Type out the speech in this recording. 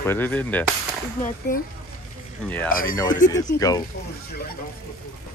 Put it in there. It's nothing. Yeah, I already know what it is. Go.